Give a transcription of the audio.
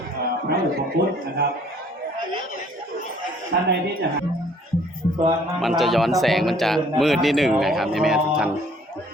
พระอุปคุตนะครับ ท่านใดที่จะ มันจะย้อนแสงมันจะมืดนิดหนึ่งนะครับแม่ๆทุกท่าน